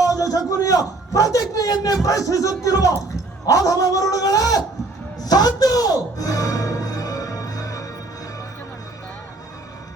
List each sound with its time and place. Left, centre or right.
0.0 s a man's voice: left
5.2 s music: left